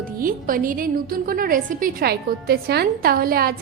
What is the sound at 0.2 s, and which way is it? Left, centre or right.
A woman's voice, right.